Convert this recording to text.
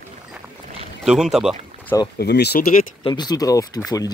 Der Hund aber. So, und wenn mich so dreht, dann bist du drauf, du Vollidiot.